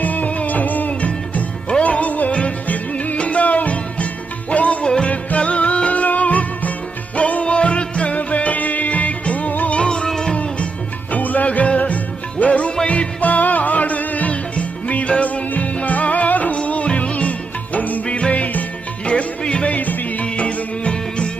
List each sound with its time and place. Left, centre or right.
0.0 s music: left
9.7 s music: left
11.1 s music: left
18.0 s music: left
19.0 s music: left
19.7 s music: left
20.2 s music: left